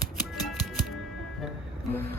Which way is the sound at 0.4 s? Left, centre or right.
Centre.